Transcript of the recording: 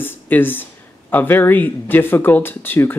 Is a very difficult to